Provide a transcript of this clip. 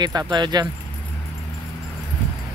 Kita tayo dyan.